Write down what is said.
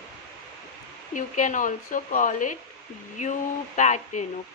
You can also call it U pattern.